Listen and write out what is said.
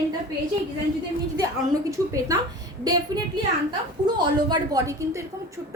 পেয়েছি। এই ডিজাইন যদি আমি অন্য কিছু পেতাম, ডেফিনেটলি আনতাম। পুরো all over body কিন্তু এরকম ছোট্ট।